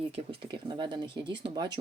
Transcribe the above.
Якихось таких наведених я дійсно бачу.